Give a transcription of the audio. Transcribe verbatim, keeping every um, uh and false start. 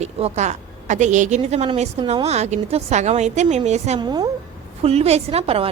ఒక అదే ఏ గిన్నెతో మనం వేసుకున్నామో ఆ గిన్నెతో సగం అయితే మేము వేసాము. ఫుల్ వేసినా పర్వాలేదు.